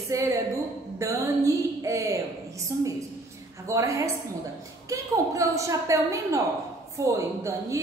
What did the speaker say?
Terceiro é do Daniel. Isso mesmo. Agora responda. Quem comprou o chapéu menor? Foi o Daniel?